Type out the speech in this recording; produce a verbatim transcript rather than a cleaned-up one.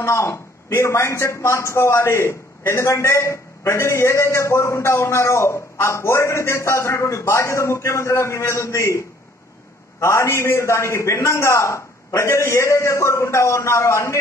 ఉన్నాం. మీరు mind set మార్చుకోవాలి. ఎందుకంటే ప్రజలు ఏదైతే కోరుకుంటా ఉన్నారో ఆ కోరికను తీర్చాల్సినటువంటి బాధ్యత ముఖ్యమంత్రిగా మీ మీద ఉంది. కానీ మీరు దానికి భిన్నంగా ప్రజలు ఏదైతే కోరుకుంటా ఉన్నారో అన్ని.